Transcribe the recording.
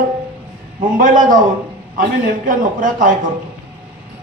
मुंबईला जाऊन आम्ही नेमक्या नोकऱ्या काय करतो?